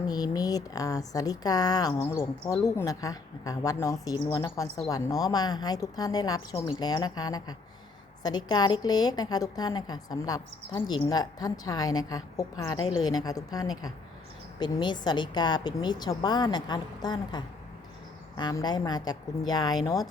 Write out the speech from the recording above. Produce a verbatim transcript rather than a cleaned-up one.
มีมีดอ่าสาลิกาของหลวงพ่อลุ่งนะคะนะคะ วัดหนองสีนวลนครสวรรค์เนาะมาให้ทุกท่านได้รับชมอีกแล้วนะคะนะคะ สาลิกาเล็กๆนะคะ ทุกท่านนะคะสำหรับท่านหญิงและท่านชายนะคะ พกพาได้เลยนะคะ ทุกท่านเนี่ยค่ะ เป็นมีดสาลิกาเป็นมีดชาวบ้านนะคะ ทุกท่านค่ะ ตามได้มาจากคุณยายเนาะ